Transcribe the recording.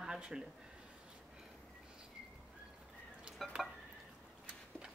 哈吃的。